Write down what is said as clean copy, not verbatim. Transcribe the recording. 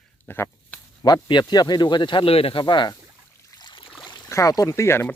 นะครับ วัดเปรียบเทียบให้ดูก็จะชัดเลยนะครับว่า ข้าวต้นเตี้ยเนี่ยมัน